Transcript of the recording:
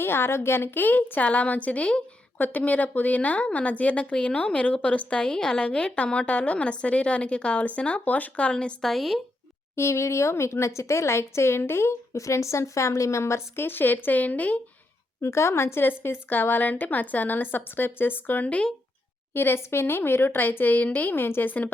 ఆరోగ్యానికి చాలా మంచిది. కొత్తిమీర, పుదీనా మన జీర్ణక్రియను మెరుగుపరుస్తాయి. అలాగే టమోటాలు మన శరీరానికి కావలసిన పోషకాలను ఇస్తాయి. ఈ వీడియో మీకు నచ్చితే లైక్ చేయండి, మీ friends and family మెంబర్స్కి షేర్ చేయండి. ఇంకా మంచి రెసిపీస్ కావాలంటే మా ఛానల్ని సబ్స్క్రైబ్ చేసుకోండి. ఈ రెసిపీని మీరు ట్రై చేయండి. మేము చేసిన.